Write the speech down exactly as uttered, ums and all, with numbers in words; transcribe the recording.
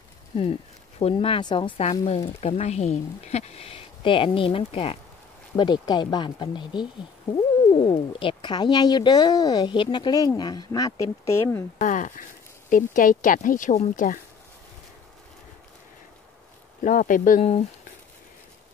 อืมฝนมาสองสามมือก็มาแหง แต่อันนี้มันกะ บ่ได้ไกลบ้านปานใดเด้อู้ แอบขาใหญ่อยู่เด้อเห็ดนักเลงอ่ะมาเต็มเต็มว่า เต็มใจจัดให้ชมจ้ะ ล่อไปเบิง